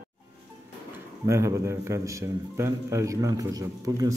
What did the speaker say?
Merhaba değerli kardeşlerim. Ben Ercüment Hoca. Bugün